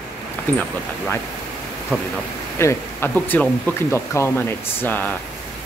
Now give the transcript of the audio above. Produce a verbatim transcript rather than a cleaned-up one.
I think I've got that right. Probably not. Anyway, I booked it on booking dot com and it's uh,